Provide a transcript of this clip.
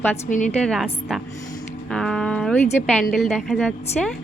5 মিনিটের রাস্তা। আর ওই যে প্যান্ডেল দেখা যাচ্ছে।